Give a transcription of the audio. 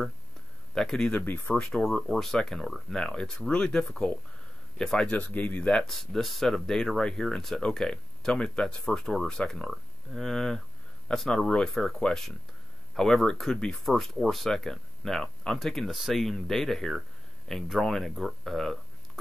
That could either be first order or second order. Now, it's really difficult if I just gave you this set of data right here and said, okay, tell me if that's first order or second order. That's not a really fair question. However, it could be first or second. Now, I'm taking the same data here and drawing a